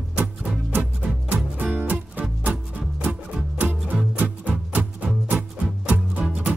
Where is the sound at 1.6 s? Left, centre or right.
Right.